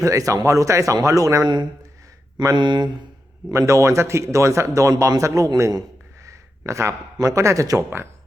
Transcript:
ไอ้สองพ่อลูกถ้าไอ้สองพ่อลูกนะ มันโดนสักทีโดนบอมสักลูกหนึ่ง นะครับ มันก็น่าจะจบอ่ะ